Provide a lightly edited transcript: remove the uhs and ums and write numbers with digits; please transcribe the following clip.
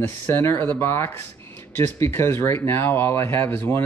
The center of the box, just because right now all I have is one